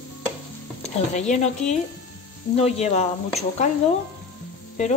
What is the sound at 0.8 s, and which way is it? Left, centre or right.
Stir, centre.